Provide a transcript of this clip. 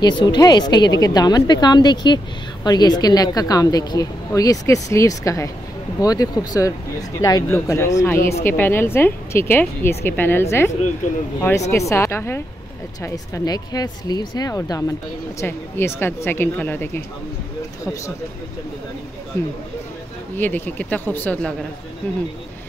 ये सूट है इसका, ये देखिए दामन पे काम देखिए और ये इसके नेक का काम देखिए और ये इसके स्लीव्स का है, बहुत ही खूबसूरत light blue colour. हाँ, ये इसके पैनल्स हैं, ठीक है, ये इसके पैनल्स हैं और इसके साथ है। अच्छा, इसका नेक है, स्लीव्स हैं और दामन। अच्छा, ये इसका सेकंड कलर देखें, खूबसूरत। ये देखिए कितना खूबसूरत लग रहा है।